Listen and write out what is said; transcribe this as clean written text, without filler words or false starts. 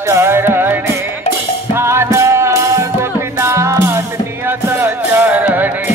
ଚରଣେ ସ୍ଥାନ ଗୋପୀନାଥ ନିୟତ ଚରଣେ।